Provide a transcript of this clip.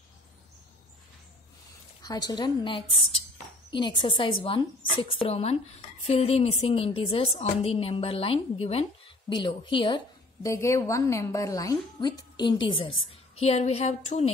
Hi children, next in exercise 1, 6th Roman, fill the missing integers on the number line given below. Here they gave one number line with integers. Here we have two.